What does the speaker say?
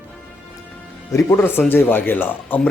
Reporter Sanjay Vaghela.